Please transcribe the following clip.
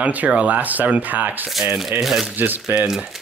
Down to our last 7 packs, and it has just been